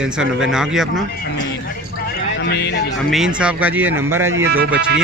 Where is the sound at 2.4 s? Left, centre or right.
Left.